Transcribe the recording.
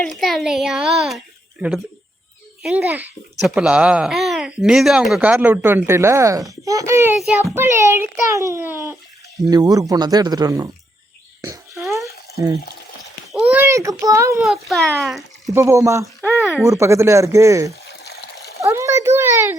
எடுத்தாலையா? எடுத்து. எங்க? செப்பலா? ஆ. நீ தான் அவங்க காரில் விட்டு வந்துட்டீல. செப்பல் எடுத்தாங்க. நீ ஊருக்கு போனால் தான் எடுத்துகிட்டு வரணும். ஆ? ம். ஊருக்கு போவோம்ப்பா. இப்போ போமா? ஆ. ஊர் பக்கத்துலயா இருக்கு? ரொம்ப தூரம்.